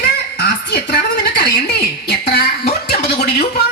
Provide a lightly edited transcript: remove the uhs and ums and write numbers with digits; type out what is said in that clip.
ആസ്തി എത്രയാണെന്ന് നിനക്കറിയണ്ടേ? എത്ര? 150 കോടി രൂപ.